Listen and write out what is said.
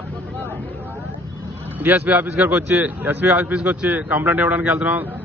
DSP office గారికి వచ్చి, SP ఆఫీస్కి వచ్చి కంప్లైంట్ ఇవ్వడానికి వెళ్తున్నాం.